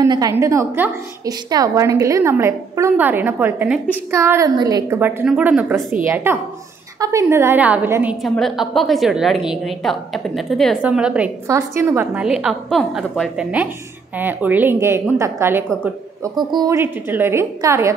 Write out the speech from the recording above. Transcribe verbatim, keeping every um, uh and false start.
ഒന്ന് കണ്ടു നോക്കുക. ഇഷ്ടമാവുകയാണെങ്കിൽ നമ്മളെപ്പോഴും പറയണ പോലെ തന്നെ പിശുക്കാതെ ഒന്ന് ലൈക്ക് ബട്ടണും കൂടെ ഒന്ന് പ്രസ് ചെയ്യുക കേട്ടോ. അപ്പോൾ ഇന്നതാ രാവിലെ നീച്ച് നമ്മൾ അപ്പമൊക്കെ ചുടൽ തുടങ്ങിയിരിക്കണം കേട്ടോ. അപ്പോൾ ഇന്നത്തെ ദിവസം നമ്മൾ ബ്രേക്ക്ഫാസ്റ്റ് എന്ന് പറഞ്ഞാൽ അപ്പം അതുപോലെ തന്നെ ഉള്ളിയും കേങ്ങും തക്കാളിയൊക്കെ ഒക്കെ കൂടിയിട്ടിട്ടുള്ളൊരു കറിയൊക്കെ.